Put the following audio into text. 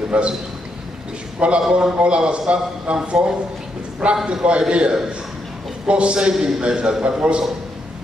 University. We should call upon all our staff to come forth with practical ideas of cost-saving measures, but also